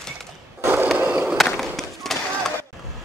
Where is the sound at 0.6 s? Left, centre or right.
Right.